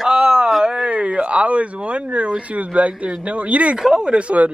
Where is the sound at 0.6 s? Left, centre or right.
Right.